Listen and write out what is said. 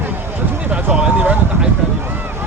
那去那边抓呗，那边那大一片地方。